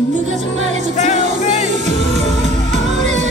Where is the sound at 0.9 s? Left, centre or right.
Left.